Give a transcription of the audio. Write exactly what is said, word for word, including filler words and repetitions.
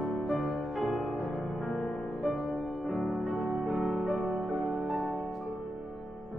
(no speech)